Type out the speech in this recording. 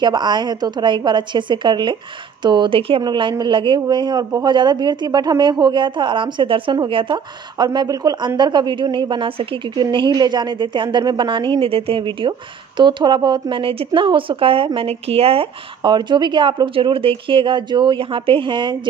कि अब आए हैं तो थोड़ा एक बार अच्छे से कर लें। तो देखिए हम लोग लाइन में लगे हुए हैं और बहुत ज़्यादा भीड़ थी, बट हमें हो गया था, आराम से दर्शन हो गया था। और मैं बिल्कुल अंदर का वीडियो नहीं बना सकी क्योंकि नहीं ले जाने देते, अंदर में बनाने ही नहीं देते हैं वीडियो। तो थोड़ा बहुत मैंने जितना हो सका है मैंने किया है, और जो भी किया आप लोग ज़रूर देखिएगा जो यहाँ पे हैं।